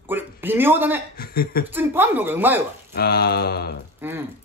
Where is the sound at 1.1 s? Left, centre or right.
Left.